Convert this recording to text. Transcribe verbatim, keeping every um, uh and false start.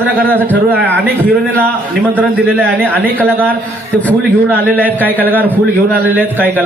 करत असं ठरवून अनेक हिरोईनला निमंत्रण दिलेलं आहे आणि अनेक कलाकार ते फुल घेऊन आलेले आहेत. काही कलाकार फुल घेऊन आलेले आहेत, काही कलाकार.